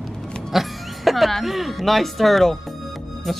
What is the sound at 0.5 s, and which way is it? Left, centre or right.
Speech, centre.